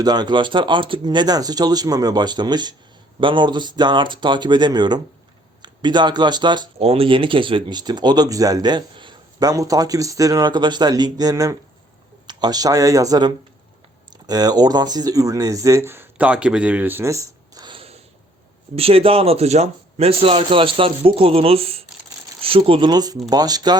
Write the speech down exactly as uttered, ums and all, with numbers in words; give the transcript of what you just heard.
Arkadaşlar, artık nedense çalışmamaya başlamış. Ben orada yani artık takip edemiyorum. Bir de arkadaşlar, onu yeni keşfetmiştim. O da güzeldi. Ben bu takip sitelerinin arkadaşlar linklerini aşağıya yazarım. Ee, oradan siz de ürününüzü takip edebilirsiniz. Bir şey daha anlatacağım. Mesela arkadaşlar, bu kodunuz, şu kodunuz başka.